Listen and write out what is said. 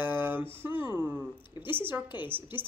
If this is your case, if this